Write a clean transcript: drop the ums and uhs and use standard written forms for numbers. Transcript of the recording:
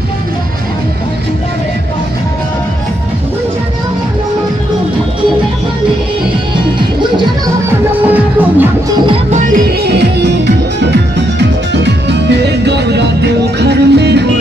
ए गौरा देवघर में।